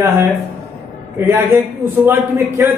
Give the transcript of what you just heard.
है कि आखिर उस वाक्य में क्या।